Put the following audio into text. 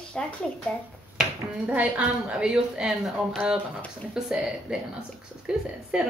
Första klippet. Mm, det här är andra. Vi har gjort en om öron också. Ni får se det annars också. Ska vi se. Ser du?